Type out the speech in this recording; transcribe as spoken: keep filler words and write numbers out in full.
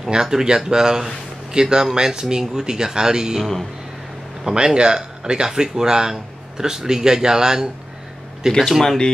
Ngatur jadwal, kita main seminggu tiga kali. Hmm. Pemain nggak recovery kurang. Terus liga jalan, timnas Kayak cuman di.